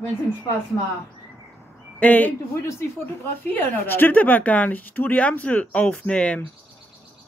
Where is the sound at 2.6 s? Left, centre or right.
Left.